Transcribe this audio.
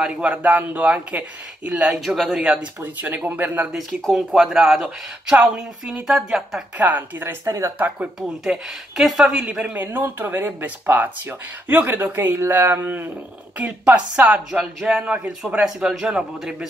Riguardando anche i giocatori che ha a disposizione, con Bernardeschi, con Cuadrado, c'ha un'infinità di attaccanti tra esterni d'attacco e punte che Favilli per me non troverebbe spazio. Io credo che il passaggio al Genoa, che il suo prestito al Genoa potrebbe